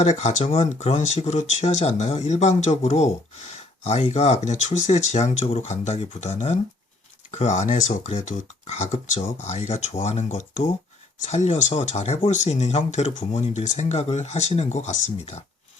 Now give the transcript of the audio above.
가정은 그런 식으로 취하지 않나요? 일방적으로 아이가 그냥 출세지향적으로 간다기보다는 그 안에서 그래도 가급적 아이가 좋아하는 것도 살려서 잘 해볼 수 있는 형태로 부모님들이 생각을 하시는 것 같습니다.